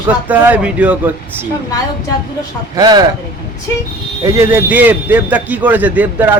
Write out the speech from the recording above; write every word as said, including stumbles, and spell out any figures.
করতে হয়, ভিডিও করছি। সব নায়ক জাতগুলো স্বার্থ হ্যাঁ। আমাদের এখানে। ছি। এই যে যে দেব, দেবদা কি করেছে? দেবদার।